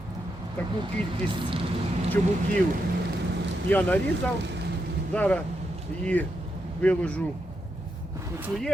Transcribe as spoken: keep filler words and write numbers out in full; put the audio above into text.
Таку кількість чубуків я нарізав. Зараз її виложу у цю.